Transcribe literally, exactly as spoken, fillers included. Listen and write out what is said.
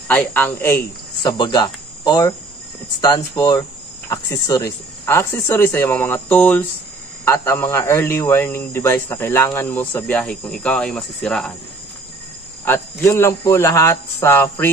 Ay ang A sa baga or it stands for accessories. Ang accessories ay ang mga tools at ang mga early warning device na kailangan mo sa biyahe kung ikaw ay masisiraan. At yun lang po lahat sa free.